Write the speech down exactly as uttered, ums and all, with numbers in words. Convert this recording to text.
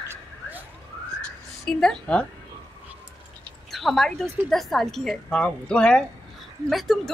इंदर, हाँ? हमारी दोस्ती दस साल की है। हाँ वो तो है। मैं तुम।